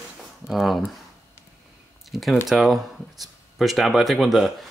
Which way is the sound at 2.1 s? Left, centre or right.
Centre.